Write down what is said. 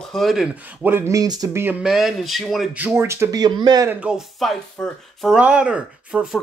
And what it means to be a man, and she wanted George to be a man and go fight for honor, for